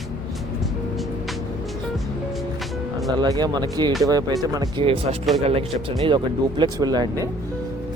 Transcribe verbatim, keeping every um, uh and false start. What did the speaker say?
And అలాగే మనకి ఇటువైపు అయితే మనకి ఫస్ట్ ఫ్లోర్కి వెళ్ళడానికి స్టెప్స్ అండి. ఇది ఒక డూప్లెక్స్ విల్లా అండి.